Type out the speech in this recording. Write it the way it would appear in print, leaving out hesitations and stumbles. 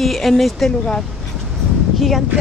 En este lugar gigante.